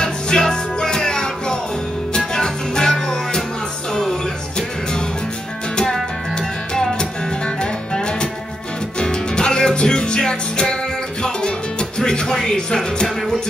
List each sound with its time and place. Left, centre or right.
0.0 s music: centre
6.3 s music: centre
12.0 s music: centre